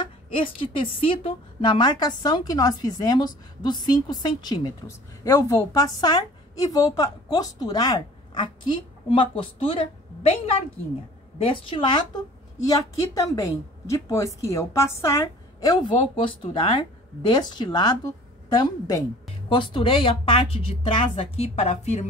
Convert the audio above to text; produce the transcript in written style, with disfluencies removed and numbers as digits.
Este tecido na marcação que nós fizemos dos 5 centímetros. Eu vou passar e vou costurar aqui uma costura bem larguinha, deste lado e aqui também. Depois que eu passar, eu vou costurar deste lado também. Costurei a parte de trás aqui para firmar.